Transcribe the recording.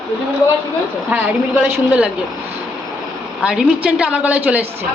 হ্যাঁ, রিমির গলায় সুন্দর লাগছে। আর রিমির চেনটা আমার গলায় চলে এসছে।